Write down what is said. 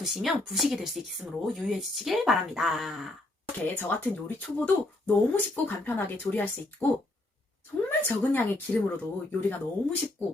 두시면 부식이 될 수 있으므로 유의해 주시길 바랍니다. 이렇게 저 같은 요리 초보도 너무 쉽고 간편하게 조리할 수 있고 정말 적은 양의 기름으로도 요리가 너무 쉽고.